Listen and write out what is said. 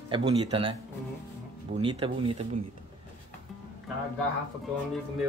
É bonita, né? Bonita, bonita, bonita. A garrafa que um amigo meu.